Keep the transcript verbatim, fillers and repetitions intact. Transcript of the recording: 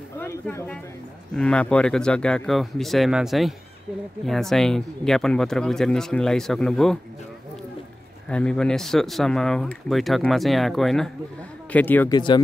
मा परेको जग्गाको विषयमा चाहिँ यहाँ चाहिँ ज्ञापन पत्र बुझेर निस्किन लागिसक्नुभयो। हामी पनि यसो समा बैठकमा चाहिँ आएको होइन, खेतीयोग्य जमिन।